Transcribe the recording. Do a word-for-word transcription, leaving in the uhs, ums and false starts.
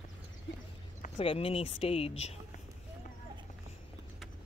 It's like a mini stage.